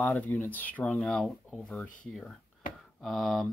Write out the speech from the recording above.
Lot of units strung out over here.